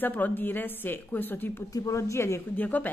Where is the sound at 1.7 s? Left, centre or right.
Left.